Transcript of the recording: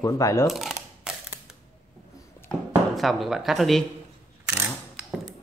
Cuốn vài lớp. Cuốn xong thì các bạn cắt nó đi. Đó.